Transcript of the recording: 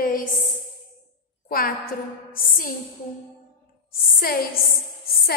3, 4, 5, 6, 7.